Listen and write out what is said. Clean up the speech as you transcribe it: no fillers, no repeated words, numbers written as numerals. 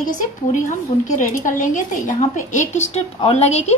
तरीके से पूरी हम बुन के रेडी कर लेंगे। तो यहाँ पे एक स्टेप और लगेगी।